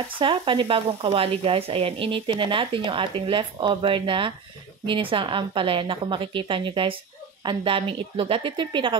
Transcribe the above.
At sa panibagong kawali guys, ayan, initin na natin yung ating leftover na ginisang ampalaya na kung makikita nyo guys, ang daming itlog. At ito yung pinaka